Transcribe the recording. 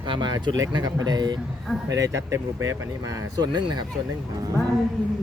มาชุดเล็กนะครับไม่ได้จัดเต็มรูปแบบอันนี้มาส่วนหนึ่งนะครับ ส่วนหนึ่ง อ๋อ